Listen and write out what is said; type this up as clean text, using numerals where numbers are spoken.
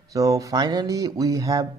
So finally we have